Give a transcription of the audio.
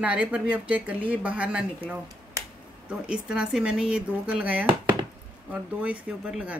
किनारे पर भी आप चेक कर लीजिए बाहर ना निकला हो। तो इस तरह से मैंने ये 2 का लगाया और 2 इसके ऊपर लगा।